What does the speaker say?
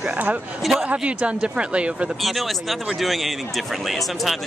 What have you done differently over the past? It's not that we're doing anything differently. Sometimes